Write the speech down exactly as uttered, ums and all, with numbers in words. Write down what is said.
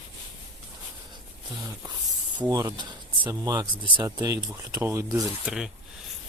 Так, Ford C-Max, десятий рік, двохлітровий дизель, три.